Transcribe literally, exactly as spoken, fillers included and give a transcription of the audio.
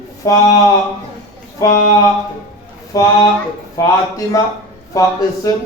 ഫാ ഫാ ഫാ ഫാത്തിമ, ഫഅ്സുൻ.